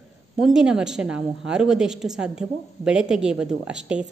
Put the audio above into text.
ಮುಂದಿನ ವರ್ಷ ನಾವು ಹಾರುವುದೆಷ್ಟು ಸಾಧ್ಯವೋ ಬೆಳೆ ತೆಗೆಯುವುದು ಅಷ್ಟೇ.